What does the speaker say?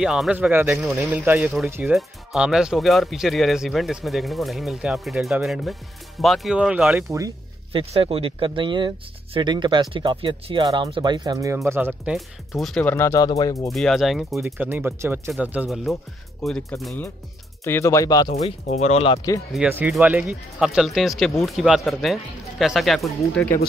ये आर्मरेस्ट वगैरह देखने को नहीं मिलता, ये थोड़ी चीज़ है। आर्मरेस्ट हो गया और पीछे rear AC vent इसमें देखने को नहीं मिलते हैं आपके डेल्टा वेरिएंट में। बाकी ओवरऑल गाड़ी पूरी फिक्स है, कोई दिक्कत नहीं है। सीटिंग कैपेसिटी काफ़ी अच्छी है, आराम से भाई फैमिली मेम्बर्स आ सकते हैं। ठूस के भरना चाहो तो भाई वो भी आ जाएंगे, कोई दिक्कत नहीं। बच्चे बच्चे 10-10 भर लो, कोई दिक्कत नहीं है। तो ये तो भाई बात हो गई ओवरऑल आपके रियर सीट वाले की। अब चलते हैं इसके बूट की बात करते हैं, कैसा क्या कुछ बूट है, क्या कुछ।